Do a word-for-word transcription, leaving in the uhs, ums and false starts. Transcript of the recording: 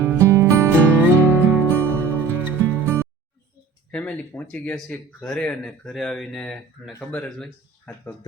Family પહોંચી ગયા છે ઘરે અને ઘરે આવીને તમને ખબર જ હોય, હાથ પગ.